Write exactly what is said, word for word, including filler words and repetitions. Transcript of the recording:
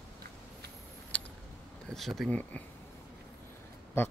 Sa ating.